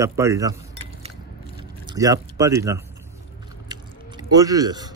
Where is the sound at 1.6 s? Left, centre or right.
Centre.